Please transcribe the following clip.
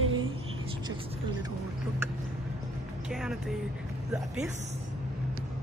It's just a little look again at the Abyss.